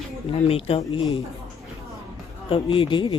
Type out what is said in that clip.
แล้วมีเก้าอี้ เก้าอี้ดี